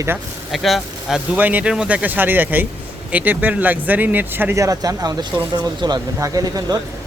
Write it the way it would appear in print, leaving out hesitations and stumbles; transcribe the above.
এটা একটা দুবাই নেটের মধ্যে একটা শাড়ি দেখাই। এই টাইপের লাক্সারি নেট শাড়ি যারা চান আমাদের শোরুমটার মধ্যে চলে আসবেন, ঢাকা এলিফ্যান্ট রোড।